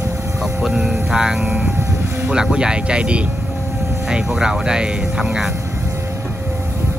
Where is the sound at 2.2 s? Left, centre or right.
Centre.